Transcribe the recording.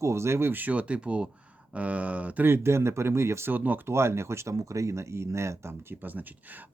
Заявив, що, типу, триденне перемир'я все одно актуальне, хоч там Україна і не там, типа, значить,